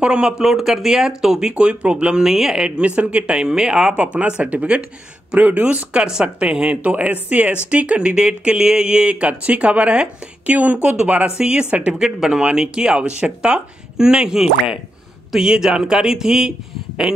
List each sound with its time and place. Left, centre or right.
0.0 s speech: centre
1.5 s speech: right
2.2 s speech: centre
3.0 s speech: right
3.9 s speech: right
5.9 s speech: centre; by 11.3 s right
11.3 s speech: centre